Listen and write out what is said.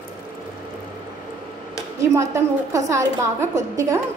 ఈ మొత్తం ఒక్కసారి బాగా కొద్దిగా.